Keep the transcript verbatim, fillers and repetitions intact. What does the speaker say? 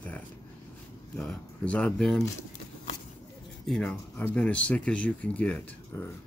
That. Because uh, I've been, you know, I've been as sick as you can get. Uh,